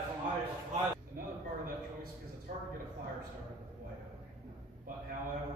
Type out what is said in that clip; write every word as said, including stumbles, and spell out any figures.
I, I, another part of that choice, because it's hard to get a fire started with white oak. But however,